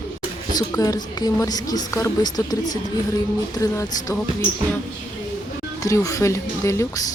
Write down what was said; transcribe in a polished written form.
Цукерки морські скарби 132 гривні 13 квітня. Трюфель делюкс.